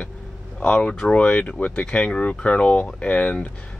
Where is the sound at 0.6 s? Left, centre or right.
Centre.